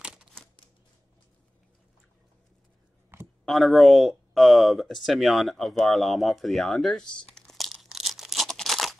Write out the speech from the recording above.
On a roll of Semyon Varlamov for the Islanders.